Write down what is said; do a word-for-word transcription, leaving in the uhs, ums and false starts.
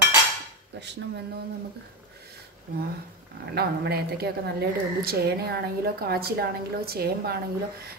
കഷ്ണം വെന്നോ നമുക്ക് ആ കേട്ടോ. നമ്മുടെ ഏത്തക്കയൊക്കെ നല്ലതായിട്ട് വെന്തു. ചേനയാണെങ്കിലോ കാച്ചിലാണെങ്കിലോ ചേമ്പാണെങ്കിലോ.